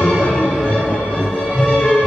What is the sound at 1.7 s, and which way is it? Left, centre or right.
Music, centre.